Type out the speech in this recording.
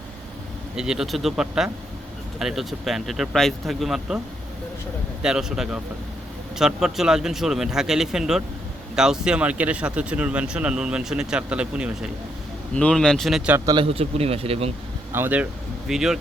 এই যে এটা হচ্ছে দোপাট্টা আর এটা হচ্ছে প্যান্ট। এটার প্রাইস থাকবে মাত্র 1300 টাকা অফার। ঝটপট চলে আসবেন শোরুমে, ঢাকা এলিফেন্ট রোড, গাউসিয়া মার্কেটের সাথে হচ্ছে নূর ম্যানশন, আর নূর ম্যানশনের চারতলায় পূর্ণিমা শাড়ি। নূর ম্যানশনের চারতলায় হচ্ছে পূর্ণিমা শাড়ি। এবং আমাদের ভিডিওর।